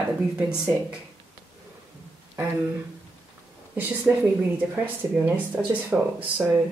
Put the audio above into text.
That we've been sick, it's just left me really depressed, to be honest. I just felt so